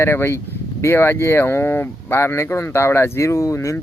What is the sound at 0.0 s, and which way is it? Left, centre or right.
Speech, left.